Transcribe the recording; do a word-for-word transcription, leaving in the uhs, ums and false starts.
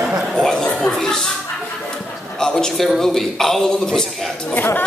Oh, I love movies. Uh, what's your favorite movie? Owl and the Pussycat, of course.